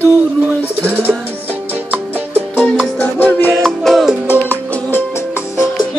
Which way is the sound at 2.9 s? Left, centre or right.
Left.